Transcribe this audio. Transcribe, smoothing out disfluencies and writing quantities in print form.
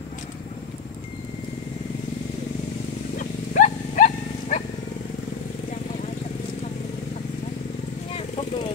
ចាំឲ្យទឹកផឹក។